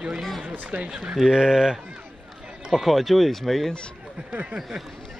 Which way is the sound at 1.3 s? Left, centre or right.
Centre.